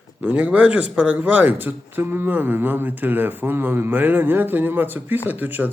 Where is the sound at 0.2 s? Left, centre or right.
Centre.